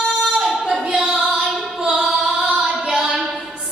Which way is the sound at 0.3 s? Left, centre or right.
Centre.